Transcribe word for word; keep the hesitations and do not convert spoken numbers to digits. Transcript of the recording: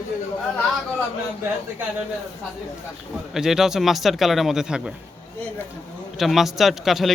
এই যে এটা হচ্ছে মাস্টার্ড কালারের মধ্যে থাকবে, এটা মাস্টার্ড কাঠালি।